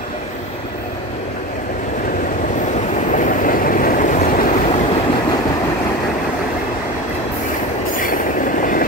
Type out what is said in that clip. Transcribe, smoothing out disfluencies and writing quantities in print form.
(no speech)